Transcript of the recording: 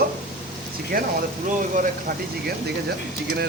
Chicken আমাদের পুরো এবারে খাঁটি চিকেন, দেখেছেন চিকেনের।